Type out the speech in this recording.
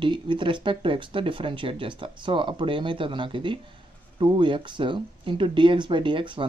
With respect to ఎక్స్తో differentiate చేస్తా. So అప్పుడు ఏమవుతుంది నాకు ఇది 2x into dx by dx.